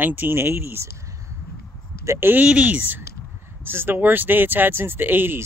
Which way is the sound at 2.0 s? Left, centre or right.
Right.